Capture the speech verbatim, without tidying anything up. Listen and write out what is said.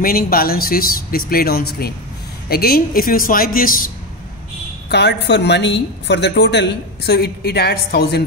Remaining balance is displayed on screen. Again, if you swipe this card for money for the total, so it, it adds thousand.